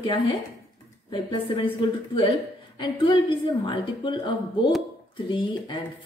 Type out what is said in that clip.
क्या है? 5 plus 7 is equal to 12 and 12 is a multiple of both 3 and